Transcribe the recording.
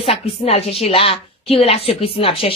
Sa Christina al chèche la, ki relasyon Christina ap chèche.